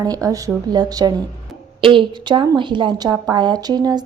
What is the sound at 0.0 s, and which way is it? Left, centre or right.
A woman's voice, centre.